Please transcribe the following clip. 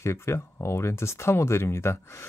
시계고요. 오리엔트 스타 모델입니다.